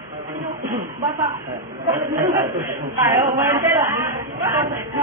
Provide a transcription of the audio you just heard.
Bata. Tayo,